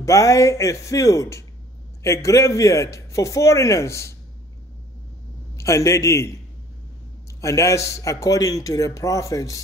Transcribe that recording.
Buy a field, a graveyard for foreigners. And they did. And that's according to the prophets.